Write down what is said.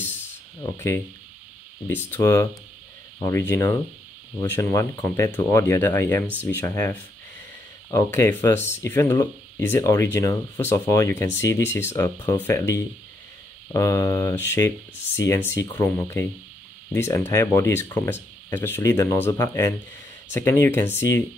Okay, Beatstour original version 1 compared to all the other IEMs which I have. Okay, first, if you want to look, is it original? First of all, you can see this is a perfectly shaped CNC chrome. Okay, this entire body is chrome, especially the nozzle part. And secondly, you can see